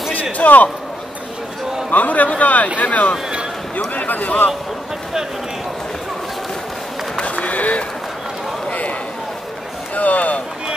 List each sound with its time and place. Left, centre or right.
0.1 s a man's voice: left
1.9 s a man's voice: left
7.2 s a man's voice: left
9.9 s speech: left